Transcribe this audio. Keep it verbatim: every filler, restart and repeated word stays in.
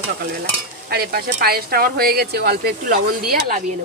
সকালবেলা। আর এপাশে পায়েসটা আমার হয়ে গেছে, অল্প একটু লবণ দিয়ে লাবিয়ে নেবো।